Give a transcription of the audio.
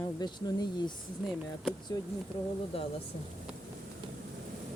Обично не їсть з ними, а тут сьогодні проголодалася.